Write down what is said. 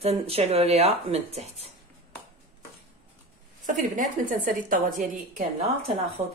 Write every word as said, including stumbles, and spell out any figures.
تنشعلوا عليها من التحت. صافي البنات، من تنسالي الطاوه ديالي كاملة تناخذ.